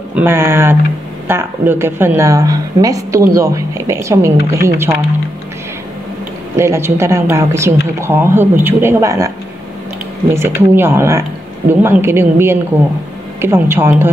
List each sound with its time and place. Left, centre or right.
0.1 s a woman's voice: centre
6.5 s a woman's voice: centre
10.3 s a woman's voice: centre